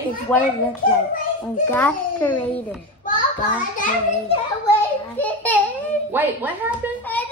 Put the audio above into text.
Is what it looks like when God created. God created. Wait, what happened?